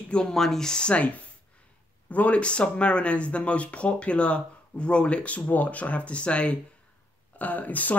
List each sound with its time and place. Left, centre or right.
0.1 s speech: centre; by 8.0 s left